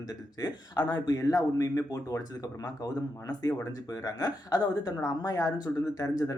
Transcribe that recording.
இருந்துச்சு. ஆனா இப்போ எல்லா உண்மையுமே போட்டு உடைச்சதுக்கு அப்புறமா கௌதம் மனசே உடைஞ்சு போயிடுறாங்க. அதாவது தன்னோட அம்மா யாருன்னு சொல்லிட்டு வந்து தெரிஞ்சது.